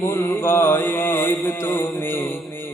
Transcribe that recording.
গায়েব তুমি।